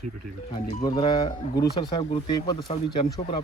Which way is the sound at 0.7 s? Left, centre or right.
Centre.